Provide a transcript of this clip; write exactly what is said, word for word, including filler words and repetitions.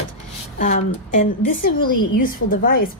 Um, and this is a really useful device.